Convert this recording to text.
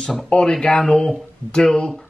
Some oregano, dill,